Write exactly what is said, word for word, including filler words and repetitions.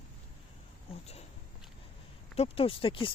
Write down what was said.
От. Тобто ось такі.